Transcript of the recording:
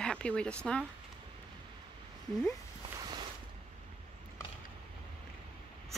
Happy with the snow? Hmm?